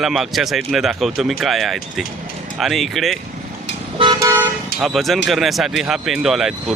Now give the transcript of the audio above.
मागच्या साईडनं दाखवतो मी काय आहेत ते. आणि इकडे हा भजन करण्यासाठी हा पेंडॉल आहे पूर्ण.